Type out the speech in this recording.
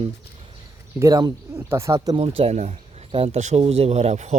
গ্রাম তা ছাড়তে মন চায় না, কারণ তার সবুজে ভরা।